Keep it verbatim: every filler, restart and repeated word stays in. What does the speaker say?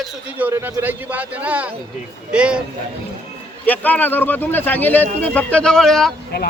सुधी जोरे ना फिरायची बात आहे ना. ते एकावन्न हजार रुपये तुम्हाला सांगितले, तुम्ही फक्त जवळ या.